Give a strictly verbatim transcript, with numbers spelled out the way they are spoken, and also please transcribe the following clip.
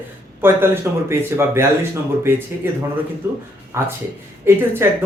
পঁয়তাল্লিশ নম্বর পেয়েছে বা বিয়াল্লিশ নম্বর পেয়েছে, এ ধরনেরও কিন্তু আছে। এটা হচ্ছে একদম।